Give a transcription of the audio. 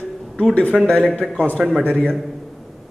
Two different dielectric constant material.